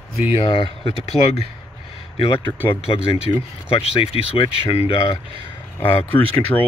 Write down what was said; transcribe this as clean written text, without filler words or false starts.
The electric plug plugs into, clutch safety switch and cruise control.